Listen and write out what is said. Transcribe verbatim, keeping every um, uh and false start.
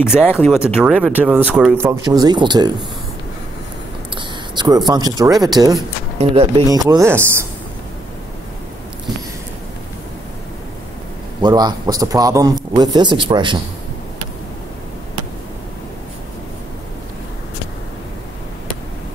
Exactly what the derivative of the square root function was equal to. Square root function's derivative ended up being equal to this. What do I, what's the problem with this expression?